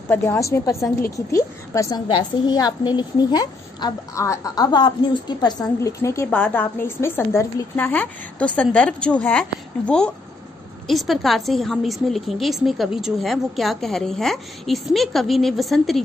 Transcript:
पद्यांश में प्रसंग लिखी थी, प्रसंग वैसे ही आपने लिखनी है। अब आपने उसके प्रसंग लिखने के बाद आपने इसमें संदर्भ लिखना है। तो संदर्भ जो है वो इस प्रकार से हम इसमें लिखेंगे। इसमें कवि जो है वो क्या कह रहे हैं, इसमें कवि ने वसंत।